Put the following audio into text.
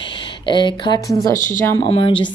Kartınızı açacağım ama öncesinde